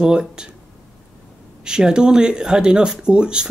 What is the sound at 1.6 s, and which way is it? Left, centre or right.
Speech, centre.